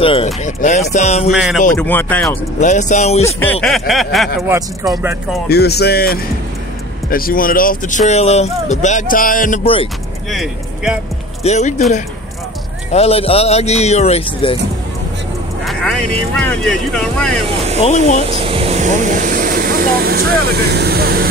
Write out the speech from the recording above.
Sir, last time we spoke, Man up with the 1,000. Last time we spoke, Watch you come back home. You were saying that you wanted off the trailer, the back tire, and the brake. Yeah, you got. Yeah, we can do that. I'll give you your race today. I ain't even ran yet. You done ran one. Only once. Only once. I'm off the trailer then.